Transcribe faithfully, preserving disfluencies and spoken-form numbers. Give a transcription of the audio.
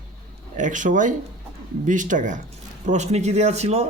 একশো বাই বিশ টাকা। প্রশ্নে কি দেওয়া ছিল?